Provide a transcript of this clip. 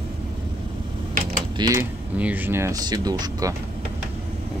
Вот, и нижняя сидушка.